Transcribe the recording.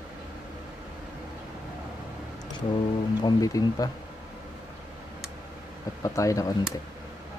So, mukhang bitin pa. Cut pa tayo ng onti.